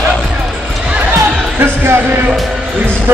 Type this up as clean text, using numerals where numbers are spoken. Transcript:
This guy here, he's